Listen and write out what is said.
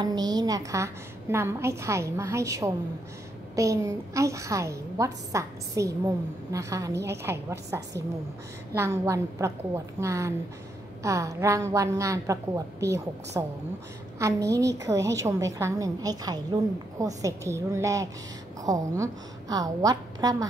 วันนี้นะคะนำไอ้ไข่มาให้ชม เป็นไอ้ไข่วัดสะสี่มุมนะคะอันนี้ไอ้ไข่วัดสะสี่มุมรางวัลประกวดงาน รางวัลงานประกวดปี 62 อันนี้นี่เคยให้ชมไปครั้งหนึ่งไอ้ไข่รุ่นโคตรเศรษฐีรุ่นแรกของวัดพระม